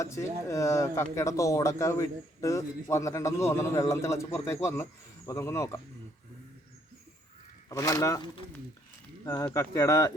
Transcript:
കക്കയുടെ തോടൊക്കെ വിട്ട് വന്നിട്ടുണ്ടെന്ന് തോന്നുന്നു. വെള്ളം തിളച്ച് പുറത്തേക്ക് വന്ന്. അപ്പോൾ നമുക്ക് നോക്കാം. അപ്പം നല്ല കക്കയുടെ.